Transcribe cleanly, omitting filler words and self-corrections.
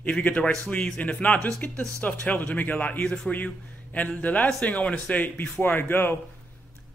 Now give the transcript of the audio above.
If you get the right sleeves, and if not, just get this stuff tailored to make it a lot easier for you. And the last thing I want to say before I go,